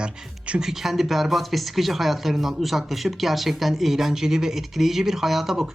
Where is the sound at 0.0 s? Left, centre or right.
Right.